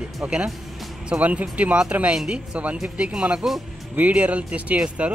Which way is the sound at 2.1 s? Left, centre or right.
Centre.